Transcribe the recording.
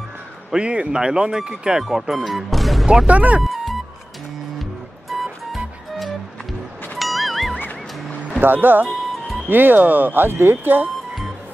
और ये नायलॉन है कि क्या है, कॉटन है? ये कॉटन है। दादा ये आज डेट क्या है?